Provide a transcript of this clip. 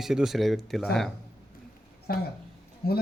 दुसऱ्या व्यक्तीला. हां. सांगा.